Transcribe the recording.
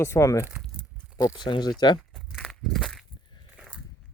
Słomy po pszenżycie.